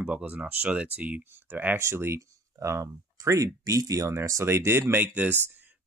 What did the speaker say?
Buckles, and I'll show that to you. They're actually pretty beefy on there. So they did make this